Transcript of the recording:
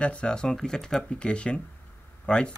Data. So click katika application, right?